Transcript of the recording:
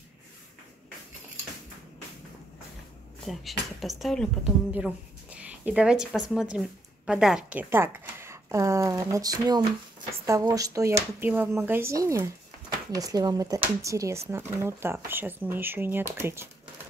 Так, сейчас я поставлю, потом уберу. И давайте посмотрим подарки. Так, начнем с того, что я купила в магазине, если вам это интересно. Ну так, сейчас мне еще и не открыть.